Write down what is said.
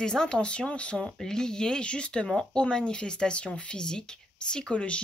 Ces intentions sont liées justement aux manifestations physiques, psychologiques.